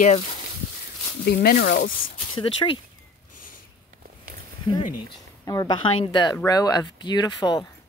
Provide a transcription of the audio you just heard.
Give the minerals to the tree. Very neat. And we're behind the row of beautiful